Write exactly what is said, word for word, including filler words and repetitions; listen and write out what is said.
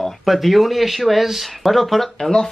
But the only issue is, where do I put it? It'll not